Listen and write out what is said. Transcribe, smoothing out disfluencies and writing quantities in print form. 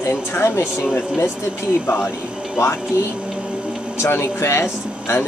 In Time Machine with Mr. Peabody, Rocky, Johnny Crest, and